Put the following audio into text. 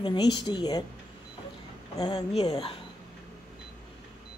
Even Easter yet. And yeah.